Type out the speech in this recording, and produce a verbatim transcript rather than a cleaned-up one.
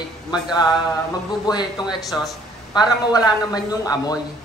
Mag, uh, magbubuhay itong exhaust para mawala naman yung amoy.